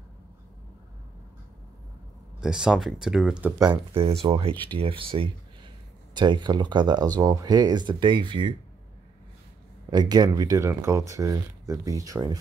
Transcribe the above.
There's something to do with the bank there as well, HDFC. Take a look at that as well. Here is the day view. Again, we didn't go to the beach or anything.